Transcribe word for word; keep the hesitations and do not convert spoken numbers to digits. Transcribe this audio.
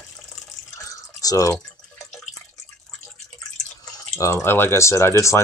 So, um, I like I said, I did find